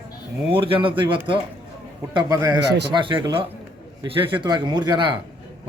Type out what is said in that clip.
ಮೂರು ಜನದ್ದು ಇವತ್ತು ಹುಟ್ಟಹಬ್ಬದ ಶುಭಾಶಯಗಳು. ವಿಶೇಷವಾಗಿ ಮೂರು ಜನ.